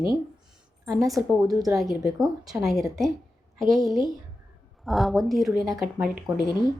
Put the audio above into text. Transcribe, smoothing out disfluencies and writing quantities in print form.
ಅನ್ನ ಸ್ವಲ್ಪ ಉದುರುದುರಾಗಿರಬೇಕು, ಚೆನ್ನಾಗಿರುತ್ತೆ. ಹಾಗೆ ಇಲ್ಲಿ ಒಂದು ಈರುಳ್ಳಿನ ಕಟ್ ಮಾಡಿಟ್ಕೊಂಡಿದ್ದೀನಿ.